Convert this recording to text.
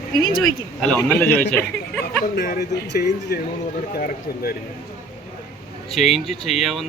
ഇനിയും ചോദിക്കും. അല്ല, ഒന്നല്ല ചോദിച്ചേ. After marriage change ചെയ്യണമെന്ന് പറഞ്ഞൊരു ക്യാരക്ടർ എന്തായിരിക്കും? ചേഞ്ച് ചെയ്യാവുന്ന.